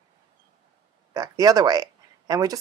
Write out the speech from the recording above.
Back the other way. And we just